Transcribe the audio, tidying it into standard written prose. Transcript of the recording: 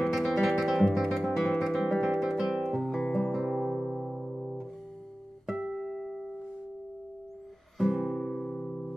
(no speech)